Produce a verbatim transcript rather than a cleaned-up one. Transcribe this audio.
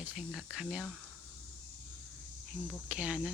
생각하며 행복해하는.